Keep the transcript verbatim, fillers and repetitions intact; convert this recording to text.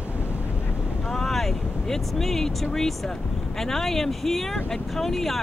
Hi, it's me, Teresa, and I am here at Coney Island.